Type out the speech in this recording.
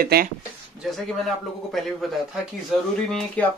लेते हैं। जैसे कि मैंने आप लोगों को पहले भी बताया था कि जरूरी नहीं है कि आप।